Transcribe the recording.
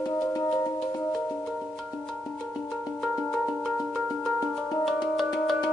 (no speech)